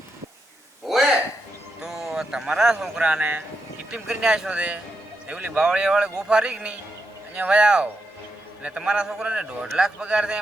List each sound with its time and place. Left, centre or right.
0.9 s a sound: centre
1.8 s speech: centre; by 5.5 s right
5.5 s speech: centre